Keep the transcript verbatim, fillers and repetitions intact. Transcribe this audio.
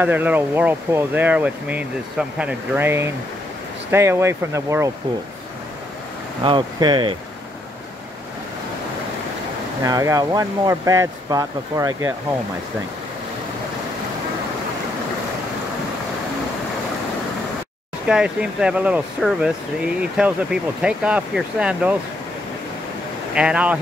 Another little whirlpool there, which means it's some kind of drain. Stay away from the whirlpools. Okay. Now I got one more bad spot before I get home, I think. This guy seems to have a little service. He tells the people, take off your sandals and I'll